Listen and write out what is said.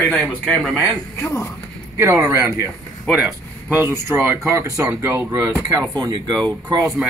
Nameless cameraman. Come on. Get on around here. What else? Puzzle Strike, Carcassonne Gold Rush, California Gold, Crosman.